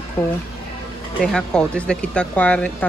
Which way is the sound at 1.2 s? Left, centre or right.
Centre.